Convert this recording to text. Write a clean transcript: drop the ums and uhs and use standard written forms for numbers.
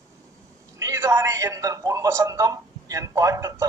நீதானே எந்தன் பொன் வசந்தம், என் பாட்டுத்.